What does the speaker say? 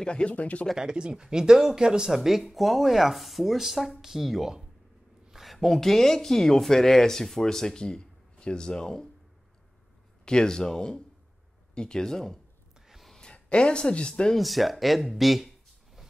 Resultante sobre a carga Qzinho. Então eu quero saber qual é a força aqui, ó. Bom, quem é que oferece força aqui? Qzão, Qzão e Qzão. Essa distância é D.